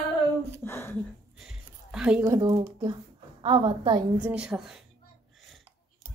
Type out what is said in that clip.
아, 이거 너무 웃겨. 아, 맞다. 인증샷.